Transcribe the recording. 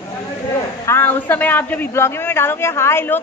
हाँ, उस समय आप जब ब्लॉगिंग में डालोगे हाय लोग।